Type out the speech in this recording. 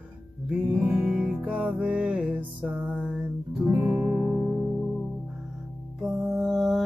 Mi cabeza en tu.